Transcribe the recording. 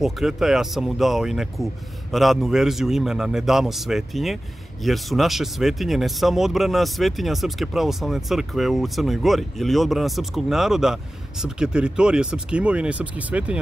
Pokreta. Ja sam mu dao i neku radnu verziju imena Ne damo svetinje, jer su naše svetinje ne samo odbrana svetinja Srpske pravoslavne crkve u Crnoj Gori ili odbrana srpskog naroda, srpske teritorije, srpske imovine i srpskih svetinja.